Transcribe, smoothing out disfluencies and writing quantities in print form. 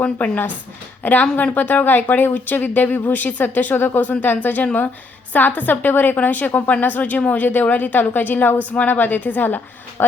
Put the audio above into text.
49. राम गणपतराव गायकवाड हे उच्च विद्याविभूषित सत्यशोधक असून त्यांचा जन्म 7 सप्टेंबर 1949 रोजी मौजे देवळाली, तालुका जिल्हा उस्मानाबाद येथे झाला.